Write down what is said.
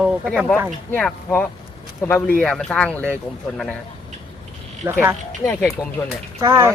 ก็ เนี่ยเพราะ ตั้งใจ เนี่ยเพราะสมบัติบุรีอ่ะมันสร้างเลยกรมชลมานะ เหรอคะ เนี่ยเขตกรมชลเนี่ย ใช่